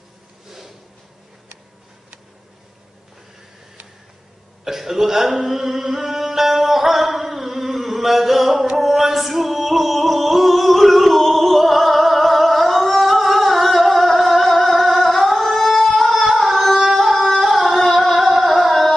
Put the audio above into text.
أشهد أن محمدا رسول الله.